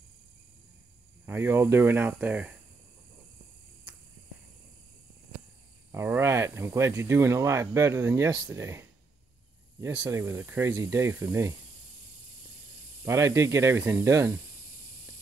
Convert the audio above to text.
How you all doing out there? All right, I'm glad you're doing a lot better than yesterday. Yesterday was a crazy day for me. But I did get everything done.